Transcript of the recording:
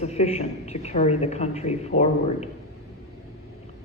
Sufficient to carry the country forward.